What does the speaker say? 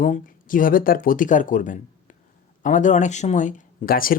এবং কীভাবে তার প্রতিকার করবেন। আমাদের অনেক সময় গাছের।